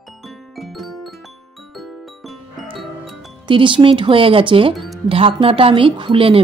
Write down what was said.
30 minute হয়ে গেছে, ঢাকনাটা আমি খুলে নেব।